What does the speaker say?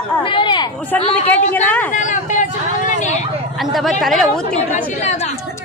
சொன்னது கேட்டீங்களா? அந்த மாதிரி தலையில ஊத்தி விட்டுருச்சு.